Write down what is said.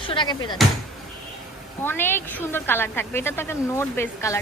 টাকা পেয়ে যাচ্ছে। অনেক সুন্দর কালার থাকবে। এটা তো একটা note base colour.